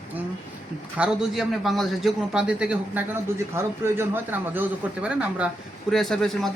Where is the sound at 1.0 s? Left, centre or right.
Centre.